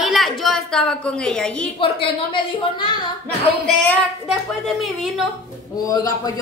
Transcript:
Yo estaba con ella allí. ¿Y por qué no me dijo nada? No, usted después de mí vino. Oiga, pues yo.